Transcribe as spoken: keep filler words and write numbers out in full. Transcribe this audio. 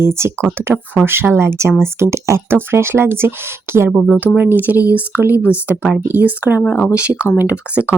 দিয়েছি, কতটা ফর্সা লাগছে আমার স্কিনটা, এত ফ্রেশ লাগছে কি আর বলবো। তোমরা নিজেরা ইউজ করলেই বুঝতে পারবে। ইউজ করে আমরা অবশ্যই কমেন্ট বক্সে।